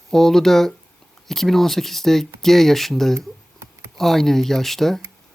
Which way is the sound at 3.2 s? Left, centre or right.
Right.